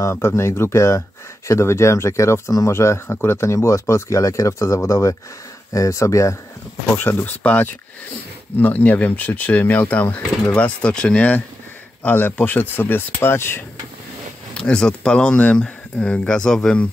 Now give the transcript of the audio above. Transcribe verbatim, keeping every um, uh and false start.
Pewnej grupie się dowiedziałem, że kierowca, no może akurat to nie było z Polski, ale kierowca zawodowy sobie poszedł spać. No nie wiem, czy, czy miał tam Webasto, czy nie, ale poszedł sobie spać z odpalonym gazowym.